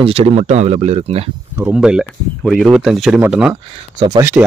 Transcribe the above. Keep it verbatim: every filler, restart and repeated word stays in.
அஞ்சு செடி மட்டும் அவைலபிள் இருக்குங்க, ரொம்ப இல்லை, ஒரு இருபத்தஞ்சு செடி மட்டும்தான். So first.